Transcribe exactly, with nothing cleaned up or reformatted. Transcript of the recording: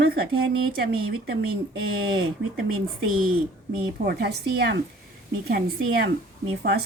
มะเขือเทศนี้จะมีวิตามิน A วิตามิน C มีโพแทสเซียม มีแคลเซียม มีฟอส